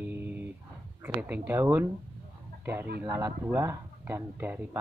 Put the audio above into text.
keriting daun, dari lalat buah, dan dari